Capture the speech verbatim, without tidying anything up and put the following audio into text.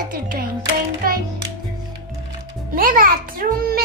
मैं बाथरूम में।